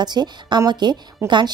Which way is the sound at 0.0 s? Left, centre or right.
Right.